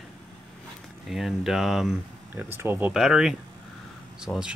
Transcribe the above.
And we got this 12-volt battery. So let's